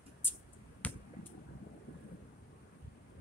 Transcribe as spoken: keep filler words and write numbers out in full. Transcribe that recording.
(no speech)